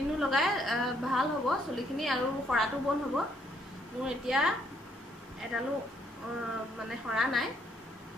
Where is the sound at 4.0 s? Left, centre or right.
Centre.